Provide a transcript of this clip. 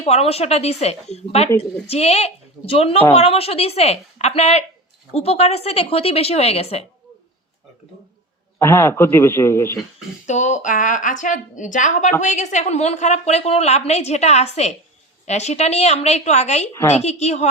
পরামর্শটা দিছে, বাট যে জন্য পরামর্শ দিছে আপনার উপকারের সাথে ক্ষতি বেশি হয়ে গেছে। হ্যাঁ, ক্ষতি বেশি হয়ে গেছে। তো আচ্ছা, যা হবার হয়ে গেছে, এখন মন খারাপ করে কোনো লাভ নেই। যেটা আছে সেটা নিয়ে আমরা একটু আগাই, দেখি কি হয়।